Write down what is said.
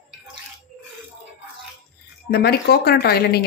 இந்த மாதிரி கோகோனட் ஆயிலை நீங்கள்